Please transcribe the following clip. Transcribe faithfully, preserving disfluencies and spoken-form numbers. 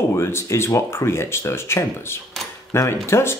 Forwards is what creates those chambers. Now it does